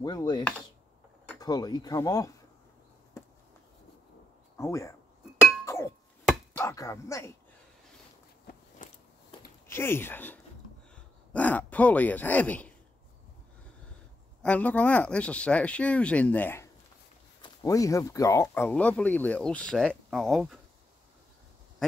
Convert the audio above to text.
Will this pulley come off? Oh yeah. Oh, bugger me. Jesus. That pulley is heavy. And look at that, there's a set of shoes in there. We have got a lovely little set of